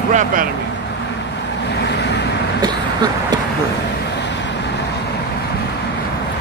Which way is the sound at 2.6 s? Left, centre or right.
Centre.